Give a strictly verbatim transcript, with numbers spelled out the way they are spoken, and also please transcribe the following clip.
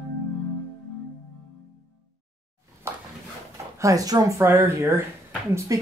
Hi, it's Jerome Fryer here. I'm speaking.